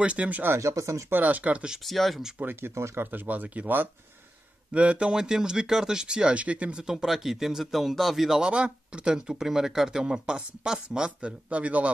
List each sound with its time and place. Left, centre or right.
0.0 s speech: right
0.6 s speech: right
1.2 s speech: right
1.9 s speech: centre
2.7 s speech: right
3.0 s speech: right
4.7 s speech: right
6.8 s speech: centre
8.5 s speech: right